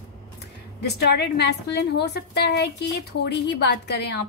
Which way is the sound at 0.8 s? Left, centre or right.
Left.